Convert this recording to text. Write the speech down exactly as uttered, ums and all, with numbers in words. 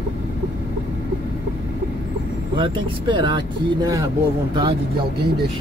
Agora tem que esperar aqui, né? A boa vontade de alguém deixar.